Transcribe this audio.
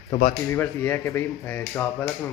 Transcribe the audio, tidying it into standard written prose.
तो बाकी व्यूअर्स ये है कि भाई शॉप वाला तो।